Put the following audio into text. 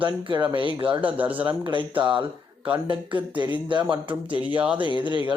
புதன்கிழமை கருட தரிசனம் கிடைத்தால் கண்ணுக்கு தெரிந்த மற்றும் தெரியாத எதிரிகள்.